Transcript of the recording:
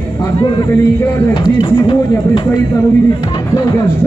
От города Калининграда, где сегодня предстоит нам увидеть долгожданный.